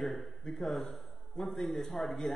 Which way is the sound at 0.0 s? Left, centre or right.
Centre.